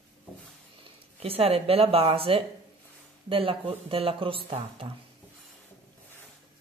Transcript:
Che sarebbe la base della crostata.